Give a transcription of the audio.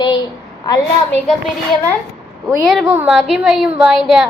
அல்லாஹ் மிகப்பெரியவன், உயர்வும் மகிமையும் வாய்ந்த.